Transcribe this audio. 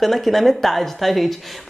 Ficando aqui na metade, tá, gente?